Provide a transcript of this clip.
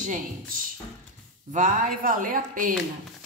Gente, vai valer a pena.